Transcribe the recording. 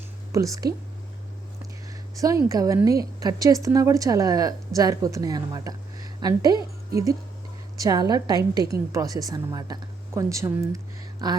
పులుసుకి. So ఇంకా అవన్నీ cut చేస్తున్నా కూడా చాలా జారిపోతున్నాయి అన్నమాట. అంటే ఇది చాలా time taking process అన్నమాట. కొంచెం.